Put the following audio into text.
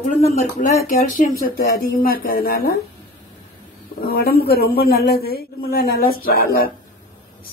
உளுந்தம்பருப்புல calcium சத்து அதிகமாக இருக்கிறதுனால உடம்புக்கு ரொம்ப நல்லது. எலும்புலாம் நல்லா ஸ்ட்ராங்காக.